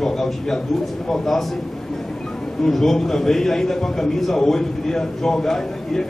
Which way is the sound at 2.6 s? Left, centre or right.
Centre.